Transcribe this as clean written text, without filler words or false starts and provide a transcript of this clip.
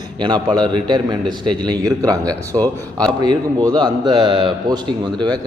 ஏன்னா பலர் ரிட்டையர்மெண்ட் ஸ்டேஜ்லையும் இருக்கிறாங்க. ஸோ அப்படி இருக்கும்போது அந்த போஸ்டிங் வந்துட்டு.